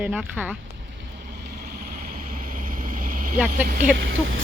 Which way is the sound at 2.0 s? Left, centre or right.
Right.